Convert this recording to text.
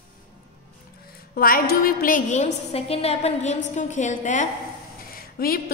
Why do we play games? Second है, अपन games क्यों खेलते हैं? वी